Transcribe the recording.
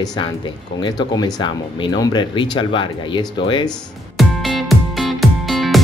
Interesante. Con esto comenzamos. Mi nombre es Richard Vargas y esto es...